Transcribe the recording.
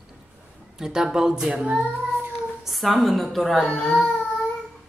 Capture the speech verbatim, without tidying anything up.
Это обалденно. Самое натуральное.